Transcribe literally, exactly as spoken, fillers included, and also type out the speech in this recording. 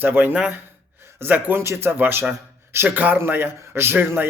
Война, закончится ваша шикарная, жирная.